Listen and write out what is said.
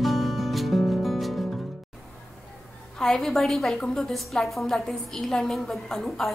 Hi everybody, welcome to this platform that is e-learning with Anu. I